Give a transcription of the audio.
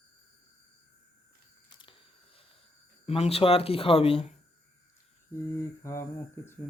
মাংস আর কি খাওয়াবি? কি খাওয়াবো কিছু।